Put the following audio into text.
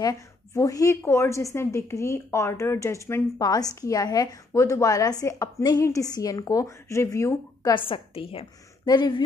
है। वही कोर्ट जिसने decree, order, judgment पास किया है, वो दोबारा से अपने ही डिसीजन को रिव्यू कर सकती है। The review.